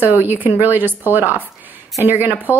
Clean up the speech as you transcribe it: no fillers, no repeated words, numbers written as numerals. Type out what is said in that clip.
So you can really just pull it off. And you're gonna pull